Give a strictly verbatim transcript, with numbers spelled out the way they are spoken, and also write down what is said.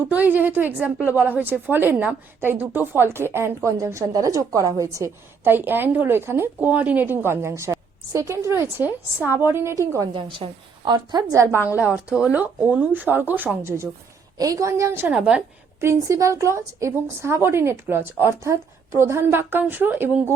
দুটোই যেহেতু এক্সাম্পল বলা হয়েছে ফলের নাম, তাই দুটো ফলকে অ্যান্ড কনজাংশন দ্বারা যোগ করা হয়েছে। তাই অ্যান্ড হলো এখানে coordinating conjunction. Second রয়েছে সাবঅর্ডিনেটিং কনজাংশন, অর্থাৎ যার বাংলা অর্থ হলো অনুসর্গ সংযোজক। এই কনজাংশন আবার প্রিন্সিপাল ক্লজ এবং সাবঅর্ডিনেট ক্লজ, অর্থাৎ প্রধান বাক্যাংশ এবং।